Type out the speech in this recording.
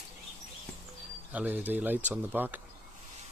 LED lights on the back.